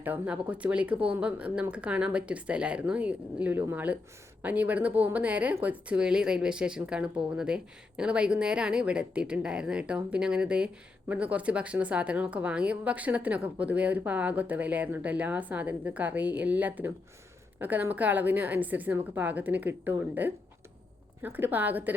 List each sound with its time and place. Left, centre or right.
0.0 s a woman's voice: centre